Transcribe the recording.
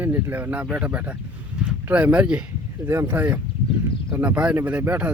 એટલે ના બેઠા બેઠા ટ્રાય મારીએ, જેમ થાય એમ. તો ના ભાઈને બધા બેઠા.